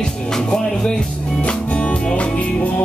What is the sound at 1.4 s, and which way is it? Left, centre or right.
Music, left.